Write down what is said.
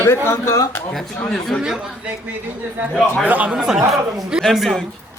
Evet kanka. Gerçek mi diyorsun? Sen adamı sanıyorsun. En büyük.